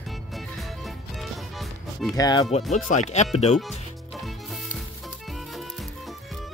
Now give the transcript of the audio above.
We have what looks like Epidote.